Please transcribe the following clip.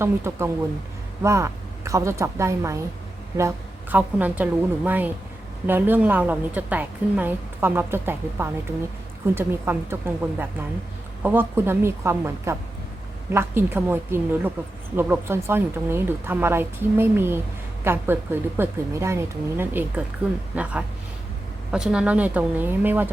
ต้องวิตกกังวลว่าเขาจะจับได้ไหม แล้วเขาคนนั้นจะรู้หรือไม่ แล้วเรื่องราวเหล่านี้จะแตกขึ้นไหม ความลับจะแตกหรือเปล่าในตรงนี้ คุณจะมีความวิตกกังวลแบบนั้น เพราะว่าคุณนั้นมีความเหมือนกับ ลักกินขโมยกินหรือหลบหลบหลบซ่อนๆอยู่ตรงนี้ หรือทำอะไรที่ไม่มีการเปิดเผยหรือเปิดเผยไม่ได้ในตรงนี้นั่นเองเกิดขึ้นนะคะ เพราะฉะนั้นแล้วในตรงนี้ไม่ว่าจะ